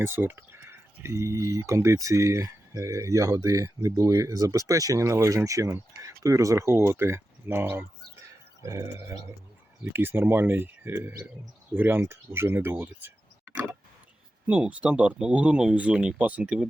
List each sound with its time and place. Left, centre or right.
0.0 s speech: right; by 16.6 s centre